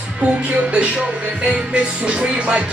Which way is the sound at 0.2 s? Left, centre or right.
Right.